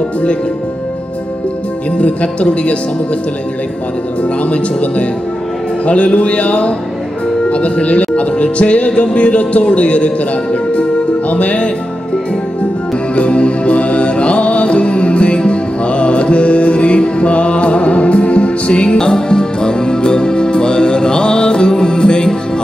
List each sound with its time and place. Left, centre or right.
2.0 s speech: left
4.4 s speech: left
13.1 s music: left